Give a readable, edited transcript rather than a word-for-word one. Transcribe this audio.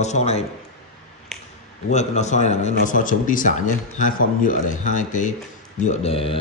Lò xo này đúng rồi, cái lò xo này là cái lò xo chống ti xả nhé. Hai form nhựa để hai cái nhựa để.